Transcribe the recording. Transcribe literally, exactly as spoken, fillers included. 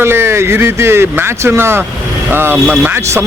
ಈ ರೀತಿ ಮ್ಯಾಚನ್ನ ಮ್ಯಾಚ್.